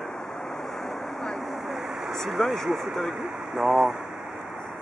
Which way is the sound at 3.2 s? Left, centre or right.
Centre.